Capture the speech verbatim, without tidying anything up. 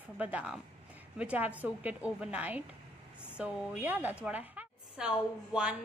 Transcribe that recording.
Badam, which I have soaked it overnight. So yeah, that's what I have. So one.